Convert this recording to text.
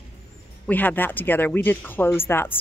We had that together. We did close that.